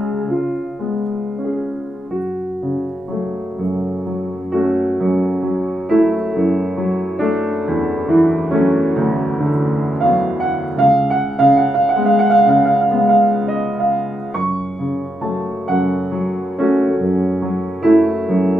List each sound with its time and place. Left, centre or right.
4.6 s music: centre
15.7 s music: centre